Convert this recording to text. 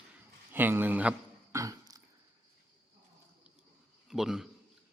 แห่งหนึ่งนะครับ บน